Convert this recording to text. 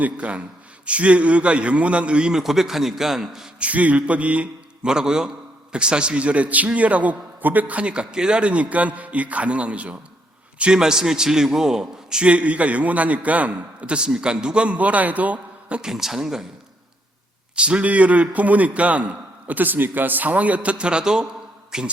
주의 의가 영원한 의임을 고백하니까 주의 율법이 뭐라고요? 142절에 진리라고 고백하니까, 깨달으니까 이게 가능한 거죠. 주의 말씀이 진리고 주의 의가 영원하니까 어떻습니까? 누가 뭐라 해도 괜찮은 거예요. 진리를 품으니까 어떻습니까? 상황이 어떻더라도 괜찮은.